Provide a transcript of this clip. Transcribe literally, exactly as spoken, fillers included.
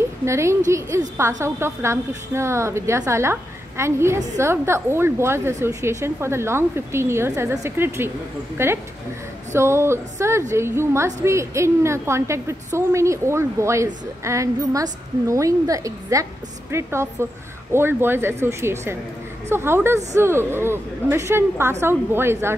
Naren ji is pass out of Ramakrishna Vidyasala and he has served the Old Boys Association for the long fifteen years as a secretary, correct? So, sir, you must be in contact with so many old boys and you must knowing the exact spirit of Old Boys Association. So, how does uh, mission Pass Out Boys are?